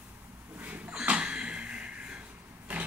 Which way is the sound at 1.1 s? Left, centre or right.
Right.